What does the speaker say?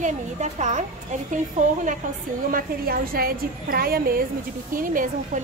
Poliamida, tá? Ele tem forro na calcinha, o material já é de praia mesmo, de biquíni mesmo,